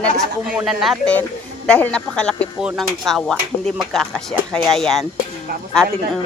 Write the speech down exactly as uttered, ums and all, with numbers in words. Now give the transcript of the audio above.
Inalis po muna natin dahil napakalaki po ng kawa, hindi magkakasya. Kaya yan, ating.